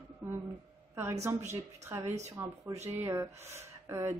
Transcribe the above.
Par exemple, j'ai pu travailler sur un projet.